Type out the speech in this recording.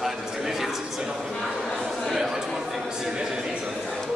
Jetzt sind sie noch Autoren fokussiert.